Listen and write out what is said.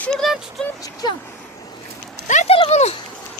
Şuradan tutunup çıkacağım. Ver telefonu.